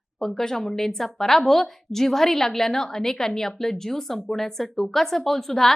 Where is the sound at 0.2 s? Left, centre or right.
Centre.